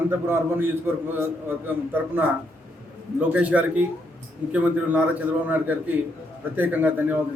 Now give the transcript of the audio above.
Anantapuram urban నియోజకవర్గం తరఫున లోకేష్ గారికి, ముఖ్యమంత్రి నారా చంద్రబాబు నాయుడు గారికి ప్రత్యేకంగా ధన్యవాదాలు.